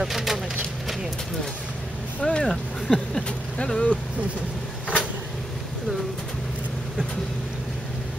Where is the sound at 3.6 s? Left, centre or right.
Left.